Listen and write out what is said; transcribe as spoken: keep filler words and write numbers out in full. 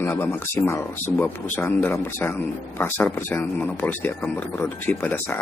Laba maksimal. Sebuah perusahaan dalam persaingan pasar persaingan monopolistik akan berproduksi pada saat.